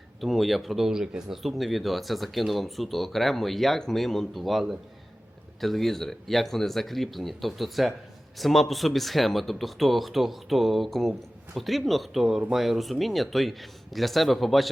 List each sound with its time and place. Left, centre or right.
0.2 s speech: centre